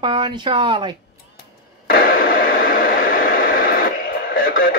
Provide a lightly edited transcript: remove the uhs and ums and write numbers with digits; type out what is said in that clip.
Charlie. Echo.